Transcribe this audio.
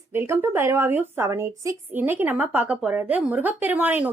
Welcome to Bhairava View 786. இன்னைக்கு நம்ம பார்க்க போறது முருகப்பெருமானை.